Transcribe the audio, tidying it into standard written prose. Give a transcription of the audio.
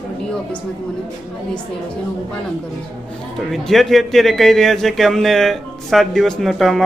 Do ઓફિસમાંથી મને આદેશ થયેલો છે, એનું હું પાલન કરું છું. તો વિદ્યાર્થી અત્યારે કહી રહ્યા છે કે અમને 7 દિવસનો ટર્મ.